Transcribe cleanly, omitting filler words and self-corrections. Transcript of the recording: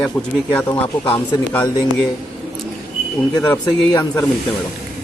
या कुछ भी किया तो हम आपको काम से निकाल देंगे। उनके तरफ से यही आंसर मिलते हैं मैडम।